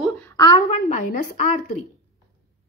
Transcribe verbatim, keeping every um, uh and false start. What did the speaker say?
R one minus R three.